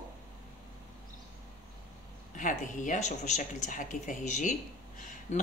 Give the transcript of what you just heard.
هذه هي، شوفوا الشكل تاعها كيفاه يجي.